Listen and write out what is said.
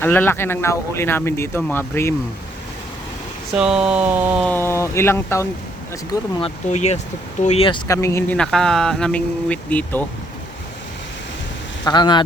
Ang lalaki ng nahuhuli namin dito, mga bream. So, ilang taon, siguro mga 2 years to 2 years kaming hindi namingwit dito. Saka nga.